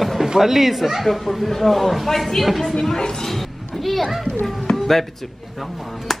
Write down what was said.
Алиса. Ботинки снимайте. Привет. Дай пятюлю.